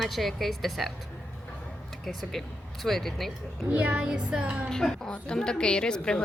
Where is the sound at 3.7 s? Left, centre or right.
Centre.